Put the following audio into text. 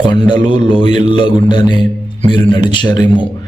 కొండలు లోయల్లో గుండానే మీరు నడిచారేమో.